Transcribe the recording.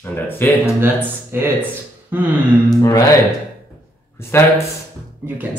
And that's it. And that's it. All right. Who starts? You can.